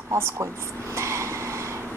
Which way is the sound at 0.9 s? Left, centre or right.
Right.